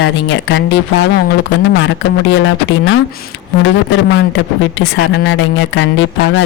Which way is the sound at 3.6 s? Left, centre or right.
Left.